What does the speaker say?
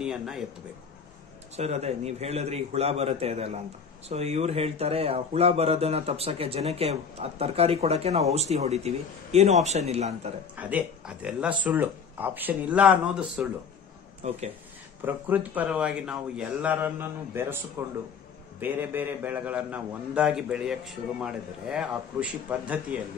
ಧ್ವನಿಯನ್ನ ಎತ್ತಬೇಕು. Sir, ಅದೇ ನೀವು ಹೇಳಿದ್ರಿ ಈಗ ಹುಳ ಬರುತ್ತೆ ಅದೆಲ್ಲ ಅಂತ. ಸೊ ಇವ್ರು ಹೇಳ್ತಾರೆ ಆ ಹುಳ ಬರೋದನ್ನ ತಪ್ಸಕ್ಕೆ ಜನಕ್ಕೆ ತರಕಾರಿ ಕೊಡಕ್ಕೆ ನಾವು ಔಷಧಿ ಹೊಡಿತೀವಿ, ಏನು ಆಪ್ಷನ್ ಇಲ್ಲ ಅಂತಾರೆ. ಅದೇ, ಅದೆಲ್ಲ ಸುಳ್ಳು. ಆಪ್ಷನ್ ಇಲ್ಲ ಅನ್ನೋದು ಸುಳ್ಳು. ಓಕೆ. ಪ್ರಕೃತಿ ಪರವಾಗಿ ನಾವು ಎಲ್ಲರನ್ನೂ ಬೆರೆಸಿಕೊಂಡು ಬೇರೆ ಬೇರೆ ಬೆಳೆಗಳನ್ನು ಒಂದಾಗಿ ಬೆಳೆಯಕ್ಕೆ ಶುರು ಮಾಡಿದರೆ ಆ ಕೃಷಿ ಪದ್ಧತಿಯಲ್ಲಿ.